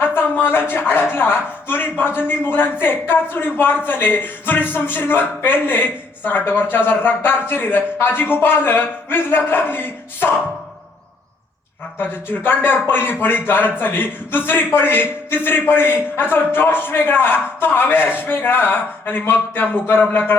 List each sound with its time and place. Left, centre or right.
0.0 s a sound: left
1.1 s a man's voice: left
11.9 s a man's voice: left